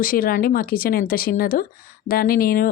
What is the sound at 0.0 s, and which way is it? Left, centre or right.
Speech, left.